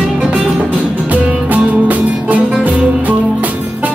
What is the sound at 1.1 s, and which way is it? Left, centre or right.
Music, right.